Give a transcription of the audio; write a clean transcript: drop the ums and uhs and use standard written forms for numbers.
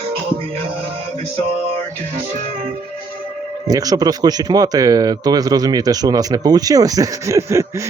All we have is our desert. Якщо проскочить мати, то ви зрозумієте, що у нас не вийшло.